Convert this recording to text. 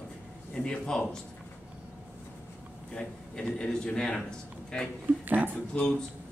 Any opposed? Okay, it is unanimous, okay? That concludes.